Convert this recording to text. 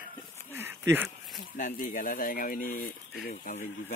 Nanti kalau saya ngawini itu kambing juga.